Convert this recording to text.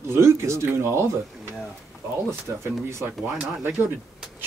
Luke is doing all the stuff, and he's like, why not? They go to